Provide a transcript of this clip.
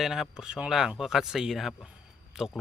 เลยนะครับ ช่วงล่างพวกคัสซีนะครับ ตก